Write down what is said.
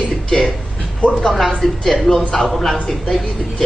27 พุธกำลัง 17 รวมเสาร์กำลัง 10 ได้ 27